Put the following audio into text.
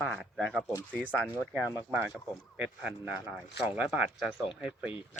บาทนะครับผมสีสันงดงามมากๆครับผมเพชรพันนารายณ์200 บาทจะส่งให้ฟรีนะ